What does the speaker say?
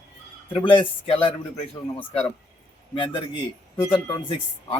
Triple S Kerala remedy ప్రేక్షకులకు నమస్కారం. మీ అందరికీ 2026.